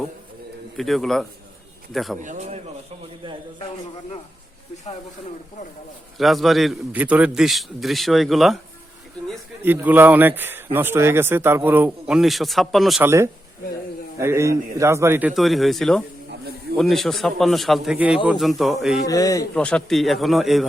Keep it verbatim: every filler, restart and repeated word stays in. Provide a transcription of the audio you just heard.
ভিডিওগুলো দেখাবো। রাজবাড়ির ভিতরের দৃশ্য এগুলা, ইটগুলা অনেক নষ্ট হয়ে গেছে। তারপরেও উনিশশো ছাপ্পান্ন সালে এই রাজবাড়িটি তৈরি হয়েছিল। উনিশশো ছাপ্পান্ন সাল থেকে এই পর্যন্ত এই প্রাসাদটি এখনো এই।